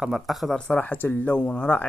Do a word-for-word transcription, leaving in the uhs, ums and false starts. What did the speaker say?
الأخضر، صراحة اللون رائع.